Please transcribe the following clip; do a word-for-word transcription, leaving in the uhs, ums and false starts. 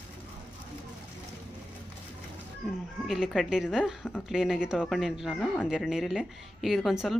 ಇಲ್ಲಿ ಕಡ್ಲಿರಿದ ಕ್ಲೀನಾಗಿ ತೊಳ್ಕೊಂಡೇನಿ ನಾನು ಒಂದೆರಡು ನೀರಲ್ಲಿ. ಈಗ ಇದಕ್ಕೊಂದು ಸ್ವಲ್ಪ.